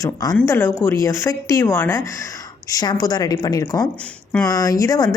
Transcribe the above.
அந்த அளவுக்கு ஒரு எஃபெக்டிவான ஷாம்பு தான் ரெடி பண்ணியிருக்கோம். இதை வந்து.